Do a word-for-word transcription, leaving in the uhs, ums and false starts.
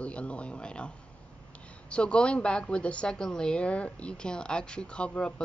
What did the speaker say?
Annoying right now. So going back with the second layer, you can actually cover up a